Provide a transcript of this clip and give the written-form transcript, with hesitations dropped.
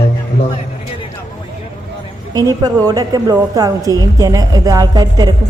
ഇനിയിപ്പോൾ റോഡൊക്കെ ബ്ലോക്ക് ആവും ചെയ്യും. ഇത് ആൾക്കാർ തിരക്ക്.